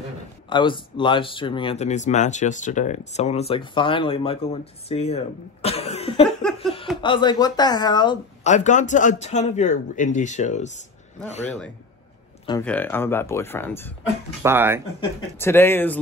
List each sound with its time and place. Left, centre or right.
0.5 s speech: centre
12.4 s speech: centre
14.4 s speech: centre
15.0 s speech: centre